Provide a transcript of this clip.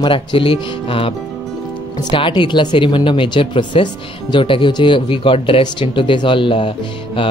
ଆମର actually start ହେଇଥିଲା ସେରିମନିର major process, ଯେଉଁଟାକି ହେଉଛି we got dressed into this all.